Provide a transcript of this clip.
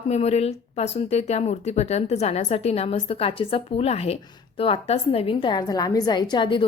मेमोरियलपासून ते त्या मूर्तीपर्यंत जाण्यासाठी ना मस्त काचेचा पूल आहे, तो आत्ताच नवीन तयार झाला. आम्ही जायच्या आधी.